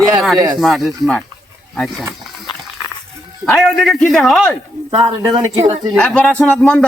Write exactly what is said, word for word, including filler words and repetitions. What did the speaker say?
Smart, smart, smart. আচ্ছা, I ওদিকে কি দেখা হয়? স্যার, এটা জানি কি করছি। এই পড়াশোনাত মন।